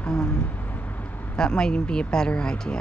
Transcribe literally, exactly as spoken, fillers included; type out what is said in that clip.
Um, that might even be a better idea.